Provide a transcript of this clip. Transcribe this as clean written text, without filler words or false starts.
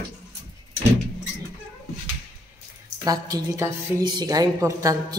L'attività fisica è importantissima.